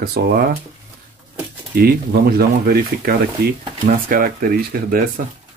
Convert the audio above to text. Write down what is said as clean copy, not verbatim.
Solar. E vamos dar uma verificada aqui nas características dessa.